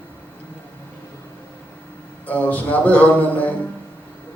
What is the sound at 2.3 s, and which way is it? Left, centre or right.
Speech, centre.